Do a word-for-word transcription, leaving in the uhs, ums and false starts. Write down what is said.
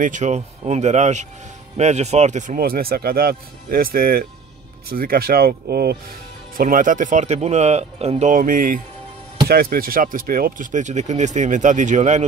Nicio un deranj, merge foarte frumos, nesacadat, este, să zic așa, o, o formalitate foarte bună în două mii șaisprezece, șaptesprezece, optsprezece, de când este inventat D J Online.